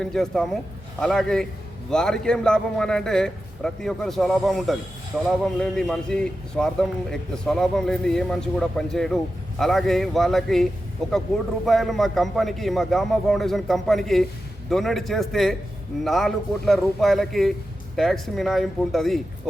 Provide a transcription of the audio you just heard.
చేస్తాము. అలాగే వారికి ఏం లాభం అని అంటే ప్రతి ఒక్కరు స్వలాభం ఉంటుంది. స్వలాభం లేని మనిషి స్వార్థం, స్వలాభం లేని ఏ మనిషి కూడా పనిచేయడు. అలాగే వాళ్ళకి 1 కోటి రూపాయలు మా కంపెనీకి, మా గామా ఫౌండేషన్ కంపెనీకి డొనేట్ చేస్తే 4 కోట్ల రూపాయలకి ట్యాక్స్ మినహాయింపు ఉంటుంది.